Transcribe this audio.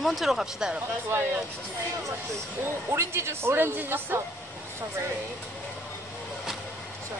몬트로 갑시다, 여러분. 좋아요. 오, 오렌지 주스. 오렌지 주스? Sorry.